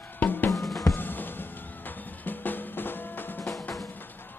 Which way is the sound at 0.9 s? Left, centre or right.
Left.